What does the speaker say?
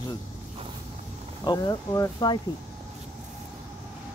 Oh. We're at 5 feet.